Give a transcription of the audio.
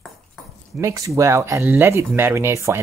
Mix well and let it marinate for